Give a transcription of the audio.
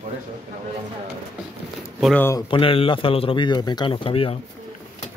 Por eso, que no vamos a... Poner el enlace al otro vídeo de Mecanos que había.